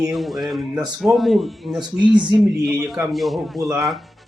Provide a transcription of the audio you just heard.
На своїй землі, яка в нього була.